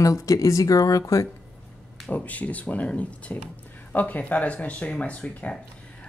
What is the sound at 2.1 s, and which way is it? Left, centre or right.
Speech, centre.